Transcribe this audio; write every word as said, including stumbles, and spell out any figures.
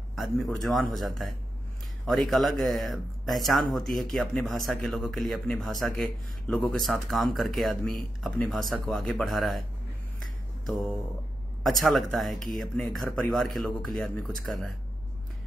आदमी ऊर्जावान हो जाता है और एक अलग पहचान होती है कि अपने भाषा के लोगों के लिए, अपने भाषा के लोगों के साथ काम करके आदमी अपनी भाषा को आगे बढ़ा रहा है। तो अच्छा लगता है कि अपने घर परिवार के लोगों के लिए आदमी कुछ कर रहा है।